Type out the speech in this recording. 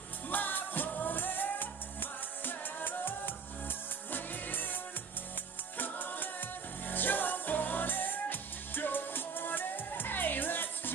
My pony, my saddle, waiting, coming, jump on it, you're horny, hey, let's.